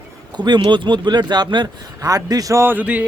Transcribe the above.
খুবই মজবুত ব্লেড, যা আপনার হাড্ডি সহ যদি।